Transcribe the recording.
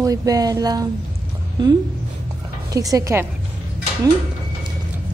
Oi, Bela. Hum? O que que você quer? Hum?